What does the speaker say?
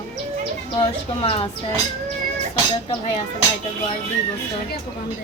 বয়স্ক মা আছে, ছোট একটা ভাই আছে, ভাইটার বয়স 2 বছর।